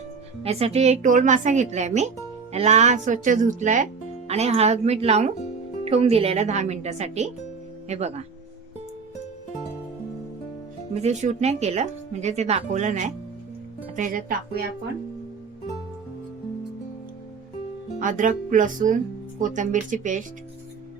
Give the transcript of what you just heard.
यासाठी एक टोल मासा घेतलाय मी. याला स्वच्छ धुतलाय आणि हळद मीठ लावून ठेवून दिलेला 10 मिनिटासाठी. हे बघा, मी ते शूट नाही केलं, म्हणजे ते दाखवलं नाही. आता ह्याच्यात टाकूया आपण अद्रक, लसूण, कोथिंबीरची पेस्ट.